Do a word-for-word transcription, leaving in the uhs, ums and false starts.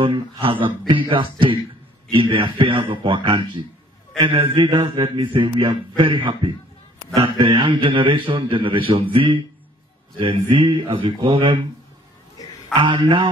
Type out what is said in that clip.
Has a bigger stake in the affairs of our country. And as leaders, let me say we are very happy that the young generation, Generation Z, Gen Z as we call them, are now.